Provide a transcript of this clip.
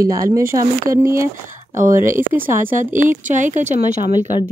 लाल मिर्च शामिल करनी है और इसके साथ साथ एक चाय का चम्मच शामिल कर।